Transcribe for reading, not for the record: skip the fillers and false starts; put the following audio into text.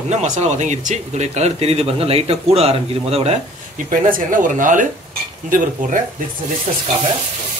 என்ன மசாலா வதங்கிருச்சு, இதோடைய கலர் தெரியுது பாருங்க, லைட்டாக கூட ஆரம்பிக்குது முத விட. இப்போ என்ன செய்யணும்னா ஒரு 4 முந்திரி பருப்பு போடுறேன் ரிச்னஸ்க்காக.